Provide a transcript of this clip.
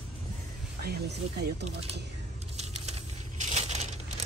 Ay, a mí se me cayó todo aquí.